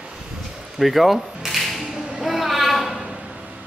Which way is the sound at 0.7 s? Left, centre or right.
Centre.